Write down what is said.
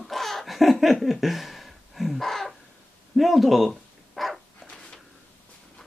Ne oldu oğlum?